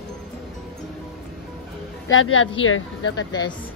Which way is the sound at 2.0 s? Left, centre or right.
Left.